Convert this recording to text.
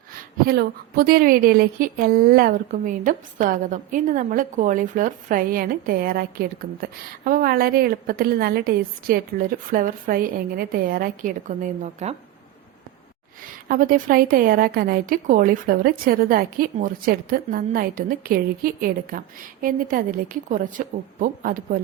Hello, പുതിയൊരു വീഡിയോയിലേക്ക് എല്ലാവർക്കും വീണ്ടും സ്വാഗതം. ഇന്ന് നമ്മൾ കോളിഫ്ലവർ ഫ്രൈ ആണ് തയ്യാറാക്കിയെടുക്കുന്നത്. അപ്പോൾ വളരെ എളുപ്പത്തിൽ നല്ല ടേസ്റ്റി ആയിട്ടുള്ളൊരു ഫ്ലവർ ഫ്രൈ എങ്ങനെ തയ്യാറാക്കിയെടുക്കുന്നതെന്ന് നോക്കാം. അപ്പോൾ ഇത് ഫ്രൈ തയ്യാറാക്കാനായിട്ട് കോളിഫ്ലവർ ചെറുതാക്കി മുറിച്ചെടുത്ത് നന്നായിട്ടൊന്ന് കഴുകി എടുക്കാം. എന്നിട്ട് അതിലേക്ക് കുറച്ച് ഉപ്പും അതുപോലെ